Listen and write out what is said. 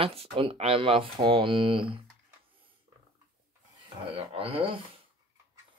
Und einmal von, keine Ahnung.